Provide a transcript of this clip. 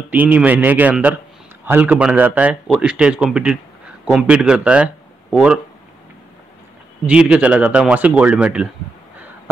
3 ही महीने के अंदर हल्क बन जाता है और स्टेज कॉम्पीट करता है और जीत के चला जाता है वहाँ से गोल्ड मेडल।